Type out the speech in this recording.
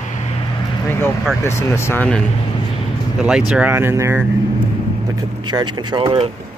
Let me go park this in the sun, and the lights are on in there. The charge controller.